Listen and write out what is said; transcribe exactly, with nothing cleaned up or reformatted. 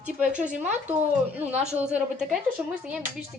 Типу, якщо зима, то, ну, наше лице робить таке, то що ми стаємо більш.